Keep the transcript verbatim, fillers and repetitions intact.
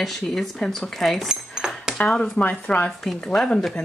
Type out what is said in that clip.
She is pencil case out of my Thrive Pink Lavender pencil.